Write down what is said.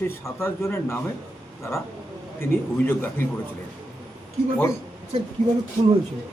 সেই 27 জনের নামে তিনি অভিযোগ দাখিল করেছিলেন। কিভাবে স্যার, কিভাবে খুন হয়েছিল?